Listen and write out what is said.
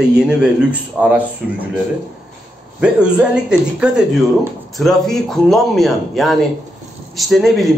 Yeni ve lüks araç sürücüleri. Ve özellikle dikkat ediyorum, trafiği kullanmayan, yani işte ne bileyim.